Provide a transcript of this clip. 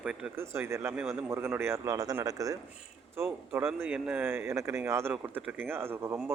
போயிட்டுருக்கு. ஸோ இது எல்லாமே வந்து முருகனுடைய அருளால் தான் நடக்குது. ஸோ தொடர்ந்து எனக்கு நீங்கள் ஆதரவு கொடுத்துட்ருக்கீங்க, அது ரொம்ப.